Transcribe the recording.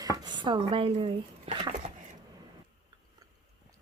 สองใบเลยค่ะ